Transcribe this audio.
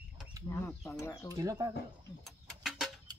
กินแล้วป้าก็